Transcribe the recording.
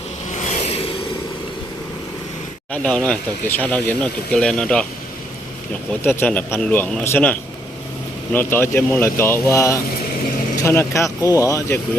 Sab dhau na, taug kev sab dhau ces noj tus ke le no rau. Nyuam qhuav tuaj txog nram Pha Luam no xwb na. No tod ces mus lawm tod ua tshoj nab khab qub os, ces kuv.